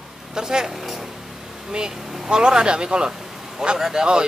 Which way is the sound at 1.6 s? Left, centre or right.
Right.